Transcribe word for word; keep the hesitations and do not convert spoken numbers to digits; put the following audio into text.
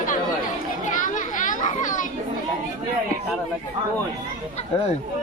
এই।